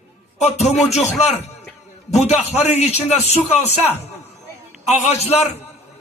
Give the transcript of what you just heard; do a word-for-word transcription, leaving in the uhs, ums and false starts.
O tomurcuklar budakların içinde su kalsa ağaçlar.